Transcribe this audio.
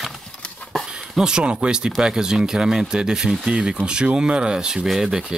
Non sono questi packaging chiaramente definitivi consumer, si vede che